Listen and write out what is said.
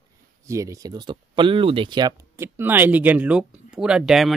ये देखिए दोस्तों पल्लू देखिए आप, कितना एलिगेंट लुक, पूरा डायमंड।